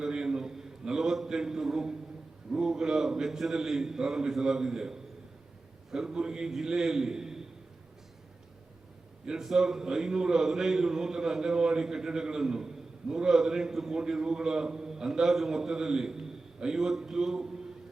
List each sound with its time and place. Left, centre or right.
0.0 s a sound: centre
2.5 s a man's voice: centre
6.1 s a man's voice: centre
9.2 s a man's voice: centre